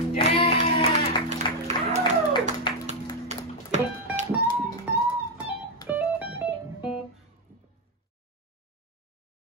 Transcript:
Yeah!